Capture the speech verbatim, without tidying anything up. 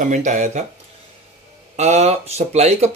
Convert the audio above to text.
Comment आया था। आ, supply का।